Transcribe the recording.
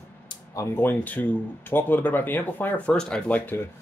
I'm going to talk a little bit about the amplifier. First, I'd like to